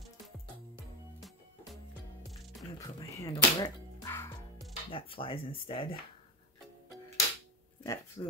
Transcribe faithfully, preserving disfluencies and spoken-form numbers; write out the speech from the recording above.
I'm gonna put my hand over it. That flies instead. That flew.